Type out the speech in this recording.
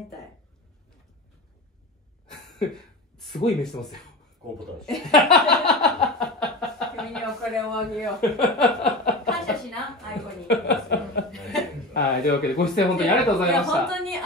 太。すごい目してますよ。コーンポタージュ。君にはこれをあげよう。感謝しな、愛子に。はい、というわけでご出演本当にありがとうございました。本当に。